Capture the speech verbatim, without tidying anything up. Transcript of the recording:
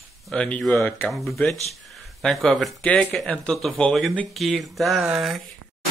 Een nieuwe Cumberbatch. Dank u wel voor het kijken en tot de volgende keer. Dag!